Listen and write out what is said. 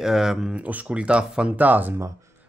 Oscurità Fantasma.